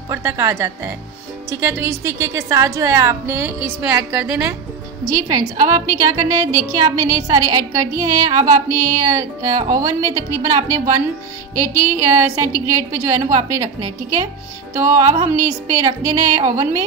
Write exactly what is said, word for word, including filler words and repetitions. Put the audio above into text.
ऊपर तक आ जाता है, ठीक है। तो इस तरीके के साथ जो है आपने इसमें ऐड कर देना है। जी फ्रेंड्स, अब आपने क्या करना है, देखिए आप मैंने सारे ऐड कर दिए हैं। अब आपने ओवन में तकरीबन आपने एक सौ अस्सी सेंटीग्रेड पे जो है ना वो आपने रखना है, ठीक है। तो अब हमने इस पे रख देना है ओवन में।